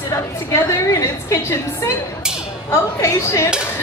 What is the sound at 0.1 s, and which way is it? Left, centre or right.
A woman's voice, left.